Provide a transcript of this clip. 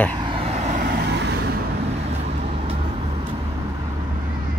(no speech)